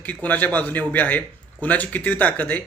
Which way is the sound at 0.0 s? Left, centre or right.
Centre.